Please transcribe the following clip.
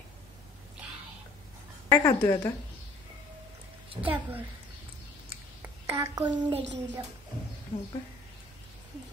काय खातोय आता? काकून दिलेलं. हो का?